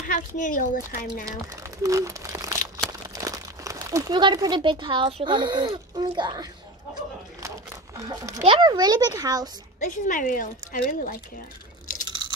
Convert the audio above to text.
House nearly all the time now. If you got a pretty big house, you got a big. Oh my gosh. We have a really big house. This is my reel. I really like it.